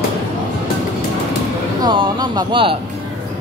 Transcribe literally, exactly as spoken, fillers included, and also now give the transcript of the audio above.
Oh, not my work.